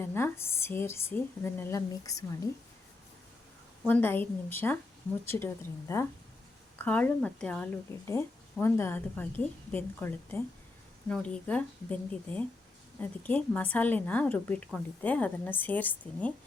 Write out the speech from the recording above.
ಅದನ್ನು ಸೇರಿಸಿ ಅದನ್ನೆಲ್ಲ ಮಿಕ್ಸ್ ಮಾಡಿ ಒಂದು 5 ನಿಮಿಷ ಮುಚ್ಚಿಡೋದ್ರಿಂದ ಕಾಳು ಮತ್ತು ಆಲೂಗೆಡ್ಡೆ ಒಂದು ಹದವಾಗಿ ಬೆಂದ್ಕೊಳ್ಳುತ್ತೆ. ನೋಡಿ, ಈಗ ಬೆಂದಿದೆ. ಅದಕ್ಕೆ ಮಸಾಲೆನ ರುಬ್ಬಿಟ್ಕೊಂಡಿದ್ದೆ, ಅದನ್ನು ಸೇರಿಸ್ತೀನಿ.